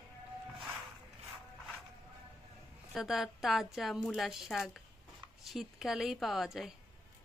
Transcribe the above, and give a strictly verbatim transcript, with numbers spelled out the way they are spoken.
দাদার তাজা মূলার শাক শীতকালেই পাওয়া যায়।